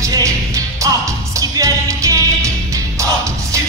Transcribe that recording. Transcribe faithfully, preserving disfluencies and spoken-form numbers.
J. Uh, just keep your head in the game. Uh, just keep